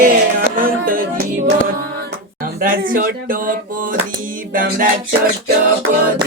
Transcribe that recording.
অনন্ত জীবন। আমরা ছোট্ট প্রদীপ, আমরা ছোট্ট প্রদীপ।